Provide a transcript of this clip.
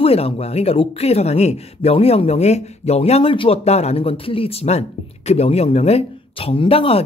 나온 거야. 그러니까 로크의 사상이 명예혁명에 영향을 주었다라는 건 틀리지만 그 명예혁명을 정당화하기.